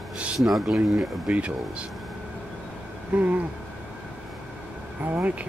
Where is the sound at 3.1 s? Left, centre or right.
Right.